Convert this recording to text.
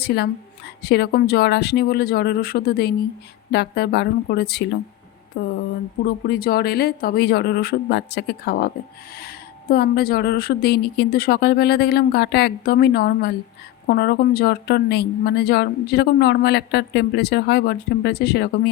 ছিলাম, সেরকম জ্বর আসেনি বলে জ্বরের ওষুধও দেয়নি, ডাক্তার বারণ করেছিল। তো পুরোপুরি জ্বর এলে তবেই জ্বরের ওষুধ বাচ্চাকে খাওয়াবে। তো আমরা জ্বরের ওষুধ দিইনি, কিন্তু সকালবেলা দেখলাম গাটা একদমই নর্মাল, কোনো রকম জ্বর টর নেই, মানে জ্বর যেরকম নর্মাল একটা টেম্পারেচার হয়, বডি টেম্পারেচার সেরকমই।